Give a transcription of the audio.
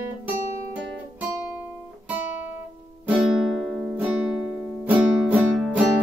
(no speech)